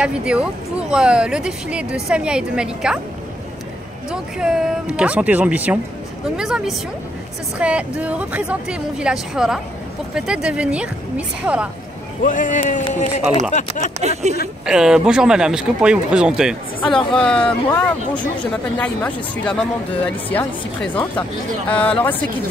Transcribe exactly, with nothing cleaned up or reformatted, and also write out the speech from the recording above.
La vidéo pour euh, le défilé de Samia et de Malika. Donc, euh, moi, Quelles sont tes ambitions? Donc mes ambitions, ce serait de représenter mon village Hora pour peut-être devenir Miss Hora. Ouais. Allah. Euh, bonjour madame, est-ce que vous pourriez vous présenter? Alors euh, moi, bonjour, je m'appelle Naïma, je suis la maman de Alicia, ici présente. Euh, alors c'est qui?